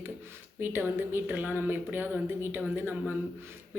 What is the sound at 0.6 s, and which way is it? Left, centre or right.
Speech, right.